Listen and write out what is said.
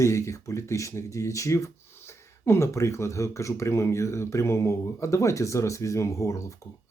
Деяких політичних діячів. Ну, наприклад, кажу прямою мовою, а давайте зараз візьмемо Горловку.